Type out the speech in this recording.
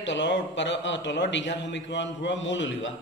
তলৰ দ্বিঘাত সমীকৰণবোৰৰ মূল উলিওৱা।